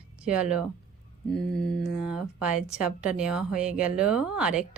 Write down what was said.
চলো, পায়ের ছাপটা নেওয়া হয়ে গেল। আরেকটা।